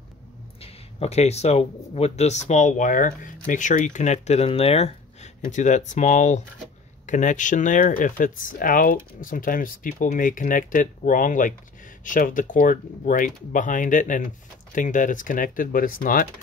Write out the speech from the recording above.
Okay, so with this small wire, make sure you connect it in there into that small connection there. If it's out, sometimes people may connect it wrong, like shove the cord right behind it and think that it's connected, but it's not.